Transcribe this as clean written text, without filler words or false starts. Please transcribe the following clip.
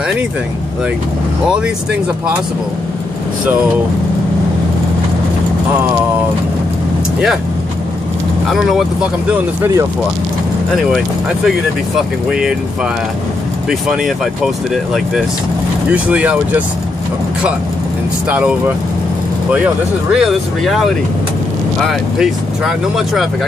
Anything. Like, all these things are possible. So, yeah. I don't know what the fuck I'm doing this video for. Anyway, I figured it'd be fucking weird if be funny if I posted it like this. Usually I would just cut and start over. But yo, this is real. This is reality. All right, peace. Try no more traffic.